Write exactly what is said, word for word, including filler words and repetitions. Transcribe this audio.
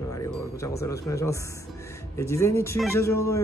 ありがとうございます。こちらこそよろしくお願いします。え事前に駐車場の